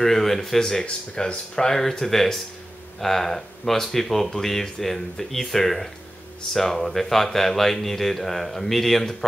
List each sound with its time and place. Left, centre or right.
0.0 s speech: centre